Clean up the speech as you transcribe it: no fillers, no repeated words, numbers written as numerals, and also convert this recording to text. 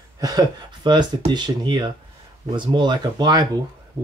First edition here was more like a Bible.